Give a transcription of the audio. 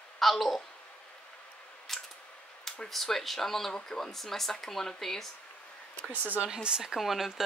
Hello. We've switched. I'm on the Rocket one. This is my second one of these. Chris is on his second one of the